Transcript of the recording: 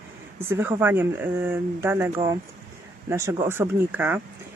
Z wychowaniem danego naszego osobnika.